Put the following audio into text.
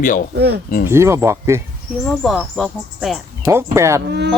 เดียว ผีมาบอกติ ผีมาบอก บอก 68 68